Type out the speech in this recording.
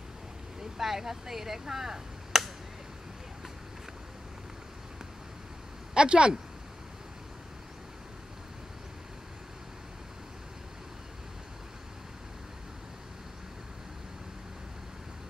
Scene 8ค่ะ4 take 5 Action.